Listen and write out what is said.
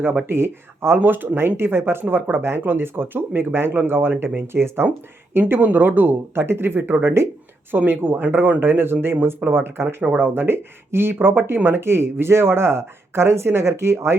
కాబట్టి ఆల్మోస్ట్ 95% వరకు కూడా బ్యాంక్ లోన్ తీసుకోవచ్చు. మీకు బ్యాంక్ లోన్ కావాలంటే మేము చేస్తాం. ఇంటి ముందు road 33 feet road అండి. సో మీకు under ground drainage ఉంది, municipal water connection కూడా ఉందండి. ఈ ప్రాపర్టీ మనకి విజయవాడ కరెన్సీ నగర్కి.